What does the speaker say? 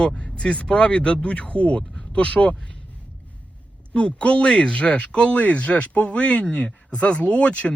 Цій справі дадуть ход. То що, ну, колись же ж повинні за злочин.